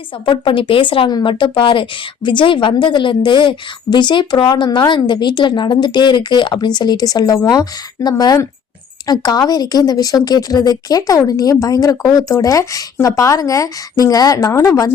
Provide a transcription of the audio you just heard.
Support பண்ணி பேசுகிறாங்கன்னு மட்டும் பாரு. விஜய் வந்ததுலேருந்து விஜய் புராணம் தான் இந்த வீட்டில் நடந்துகிட்டே இருக்குது அப்படின்னு சொல்லிட்டு சொல்லவும் நம்ம காவேரிக்கு இந்த விஷயம் கேட்டுறது. கேட்ட உடனே பயங்கர கோவத்தோட, இங்கே பாருங்க, நீங்கள் நானும்.